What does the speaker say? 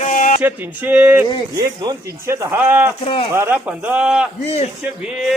300, 1, 2, 310, 11, 12, 15, 20. 320.